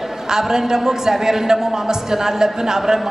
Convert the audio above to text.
አብረን ደግሞ እግዚአብሔርን ደግሞ ማመስገን አለብን። አብረን።